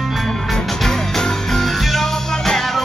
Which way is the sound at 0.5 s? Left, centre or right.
Centre.